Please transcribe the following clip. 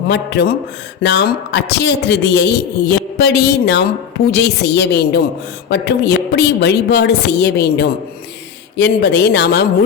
மற்றும் நாம் அட்சய திருதியை எப்படி நாம் பூஜை செய்ய வேண்டும் மற்றும் எப்படி வழிபாடு செய்ய வேண்டும் என்பதை நாம்.